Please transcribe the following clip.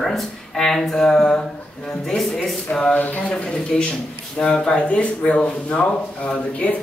And this is kind of education. By this we'll know the kid.